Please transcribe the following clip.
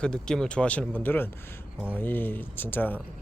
그 느낌을 좋아하시는 분들은 이 진짜.